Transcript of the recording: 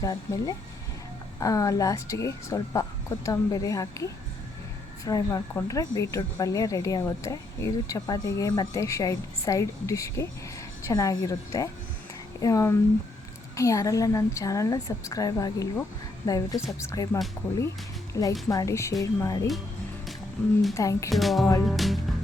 ಆದಮೇಲೆ ಲಾಸ್ಟಿಗೆ ಸ್ವಲ್ಪ ಕೊತ್ತಂಬರಿ ಹಾಕಿ ಫ್ರೈ ಮಾಡಿಕೊಂಡ್ರೆ ಬೀಟ್ರೂಟ್ ಪಲ್ಯ ರೆಡಿ ಆಗುತ್ತೆ. ಇದು ಚಪಾತಿಗೆ ಮತ್ತು ಸೈಡ್ ಡಿಶ್ಗೆ ಚೆನ್ನಾಗಿರುತ್ತೆ. ಯಾರೆಲ್ಲ ನನ್ನ ಚಾನಲ್ನ ಸಬ್ಸ್ಕ್ರೈಬ್ ಆಗಿಲ್ವೋ, ದಯವಿಟ್ಟು ಸಬ್ಸ್ಕ್ರೈಬ್ ಮಾಡ್ಕೊಳ್ಳಿ, ಲೈಕ್ ಮಾಡಿ, ಶೇರ್ ಮಾಡಿ. Thank you all.